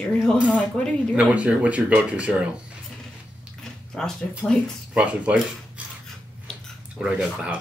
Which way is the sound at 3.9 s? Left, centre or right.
Centre.